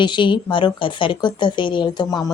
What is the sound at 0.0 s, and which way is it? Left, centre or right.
A woman's voice, centre.